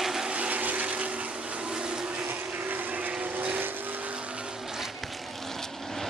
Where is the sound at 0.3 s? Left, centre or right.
Right.